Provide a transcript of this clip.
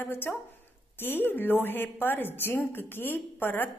बच्चों कि लोहे पर जिंक की परत।